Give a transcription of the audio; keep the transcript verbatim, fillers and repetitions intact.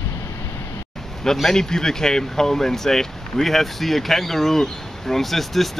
Not many people came home and say, we have seen a kangaroo from this distance.